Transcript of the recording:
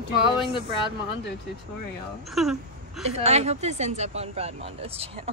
Following the Brad Mondo tutorial. I hope this ends up on Brad Mondo's channel.